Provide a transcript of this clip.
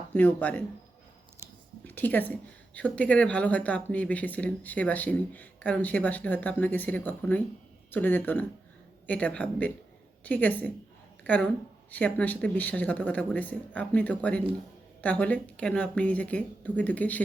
আপনিও পারেন। ঠিক আছে, সত্যিকারের ভালো হয়তো আপনিই বেসেছিলেন, সে বাসেনি, কারণ সে বাসলে হয়তো আপনাকে ছেড়ে কখনোই চলে যেত না, এটা ভাববেন। ঠিক আছে, কারণ সে আপনার সাথে বিশ্বাসঘাতকতা করেছে, আপনি তো করেননি, তাহলে কেন আপনি নিজেকে ধুকে ধুকে শেষ